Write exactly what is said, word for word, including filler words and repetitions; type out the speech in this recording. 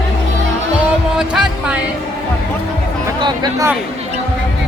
โปรโมชั่นใหม่ กล้องกล้อง